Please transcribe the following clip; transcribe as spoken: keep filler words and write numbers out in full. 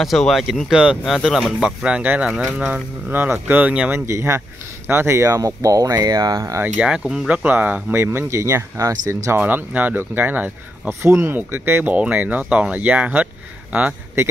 Sofa chỉnh cơ, à, tức là mình bật ra cái là nó nó, nó là cơ nha mấy anh chị ha. Đó thì một bộ này à, giá cũng rất là mềm mấy anh chị nha, à, xịn sò lắm, à, được cái là full một cái cái bộ này nó toàn là da hết. À, thì.